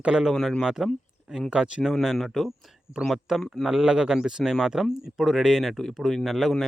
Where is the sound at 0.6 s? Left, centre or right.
Centre.